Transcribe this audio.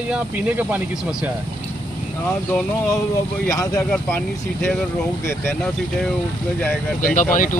या पीने के पानी की समस्या है? हाँ, दोनों। अब यहाँ से अगर पानी सीधे अगर रोक देते हैं ना, सीधे उसमें जाएगा। गंदा पानी।